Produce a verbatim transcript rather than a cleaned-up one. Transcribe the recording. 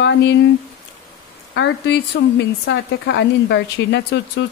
Chuanin artui chhum hmin sa te kha an in bar thin a, chu chu.